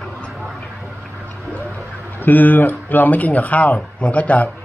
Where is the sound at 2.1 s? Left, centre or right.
Left.